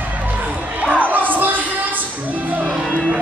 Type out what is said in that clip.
I lost my house.